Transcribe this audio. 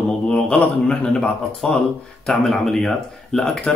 الموضوع، غلط انه نحن نبعث أطفال تعمل عمليات لأكثر.